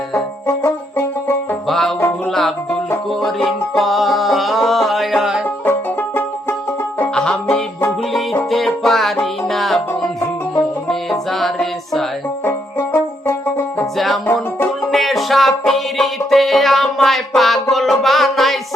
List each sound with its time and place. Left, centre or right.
0.1 s music: left
1.6 s music: centre
3.2 s music: centre
5.6 s music: left
7.1 s music: centre
8.4 s music: centre
10.8 s music: centre
12.5 s music: left
14.9 s music: centre